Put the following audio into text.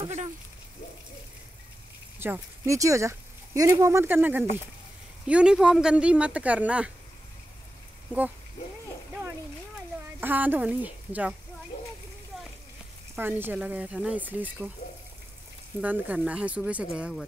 जाओ नीचे हो जा, यूनिफॉर्म मत करना गंदी, यूनिफॉर्म गंदी मत करना। गो। हाँ धोनी, जाओ। पानी चला गया था ना, इसलिए इसको बंद करना है, सुबह से गया हुआ।